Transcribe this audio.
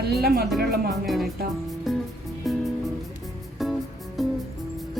നല്ല മധുരമുള്ള മാങ്ങയാണ് കേട്ടോ.